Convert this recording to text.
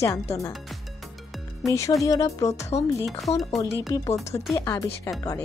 জানত না। মিশরীয়রা প্রথম লিখন ও লিপি পদ্ধতি আবিষ্কার করে।